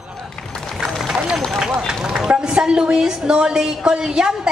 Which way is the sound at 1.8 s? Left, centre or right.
Centre.